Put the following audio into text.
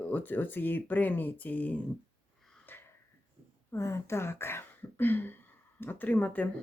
Оцієї премії цієї. Так, отримати.